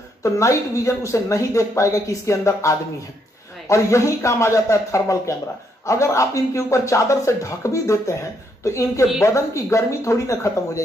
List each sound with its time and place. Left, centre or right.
0.2 s speech: left